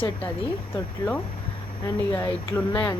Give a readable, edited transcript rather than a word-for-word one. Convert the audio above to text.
చెట్టు అది తొట్టులో. అండ్ ఇక ఇట్లున్నాయి.